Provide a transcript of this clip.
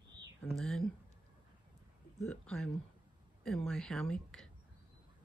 And then I'm in my hammock.